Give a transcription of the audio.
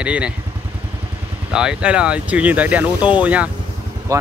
Đi này. Đấy, đây là chỉ nhìn thấy đèn ô tô nha. Còn